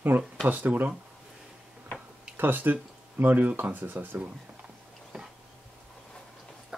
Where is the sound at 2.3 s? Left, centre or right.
Right.